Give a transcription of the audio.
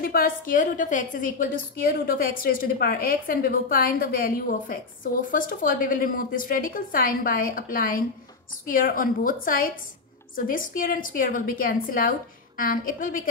The power square root of x is equal to square root of x raised to the power x, and we will find the value of x. So first of all, we will remove this radical sign by applying square on both sides. So this square and square will be cancelled out, and it will be